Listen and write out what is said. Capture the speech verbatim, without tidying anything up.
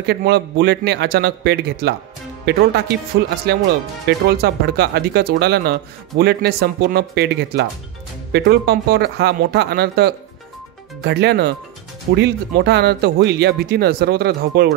सर्किटमुळे बुलेटने अचानक पेट घेतला. पेट्रोल टाकी फुल असल्यामुळं पेट्रोलचा भडका अधिकच उडाल्यानं बुलेटने संपूर्ण पेट घेतला. पेट्रोल पंपावर हा मोठा अनर्थ घडल्यानं पुढील मोठा अनर्थ होईल या भीतीनं सर्वत्र धावपळ उडाली.